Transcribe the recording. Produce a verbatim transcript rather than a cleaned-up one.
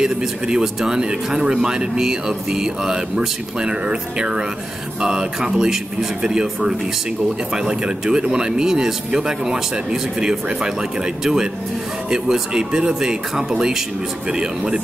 The music video was done, it kind of reminded me of the uh, Mercy Planet Earth era uh, compilation music video for the single If I Like It, I Do It. And what I mean is, if you go back and watch that music video for If I Like It, I Do It, it was a bit of a compilation music video. And what it